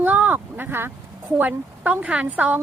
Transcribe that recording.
งอกนะคะ ควรต้องทานซอง